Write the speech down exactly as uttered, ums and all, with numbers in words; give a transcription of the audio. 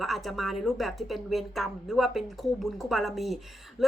อาจจะมาในรูปแบบที่เป็นเวรกรรม หรือว่าเป็นคู่บุญคู่บารมีหรือ